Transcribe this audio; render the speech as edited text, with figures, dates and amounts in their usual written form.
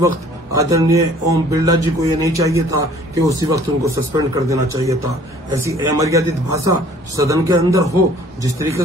वक्त आदरणीय ओम बिरला जी को ये नहीं चाहिए था कि उसी वक्त उनको सस्पेंड कर देना चाहिए था। ऐसी अमर्यादित भाषा सदन के अंदर हो, जिस तरीके।